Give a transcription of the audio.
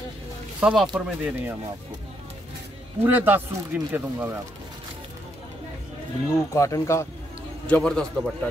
सब ऑफर में दे रहे हैं हम आपको। पूरे 10 सूट गिन के दूंगा मैं आपको। ब्लू कॉटन का जबरदस्त दुपट्टा।